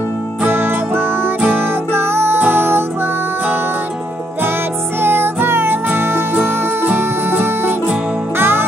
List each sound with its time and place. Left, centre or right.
0.5 s music: right
5.0 s music: right